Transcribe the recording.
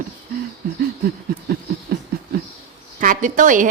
ขาตุ้ยๆ